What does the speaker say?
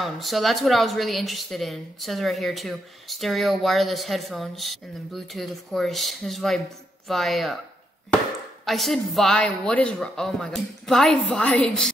So that's what I was really interested in. It says right here too, stereo wireless headphones, and then Bluetooth, of course. This is by I said Vi, what is wrong? Oh my god. By Vibes.